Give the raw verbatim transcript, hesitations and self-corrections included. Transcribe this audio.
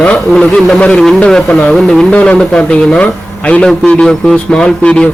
உங்களுக்கு இந்த மாதிரி ஒரு விண்டோ ஓப்பன் ஆகும். இந்த விண்டோவில் வந்து பார்த்தீங்கன்னா I love P D F, small P D F.